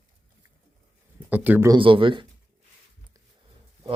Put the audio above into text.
Od tych brązowych.